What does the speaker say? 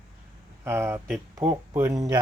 ติดพวกปืนใหญ่